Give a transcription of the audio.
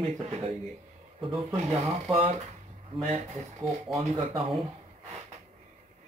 में शिफ्ट करेंगे। तो दोस्तों यहाँ पर मैं इसको ऑन करता हूँ।